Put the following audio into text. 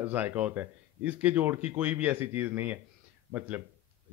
जायका होता है। इसके जोड़ की कोई भी ऐसी चीज़ नहीं है मतलब।